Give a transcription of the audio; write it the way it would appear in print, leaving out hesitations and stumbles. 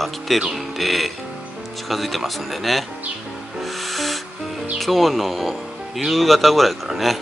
来てるんで、近づいてますんでね、今日の夕方ぐらいからね。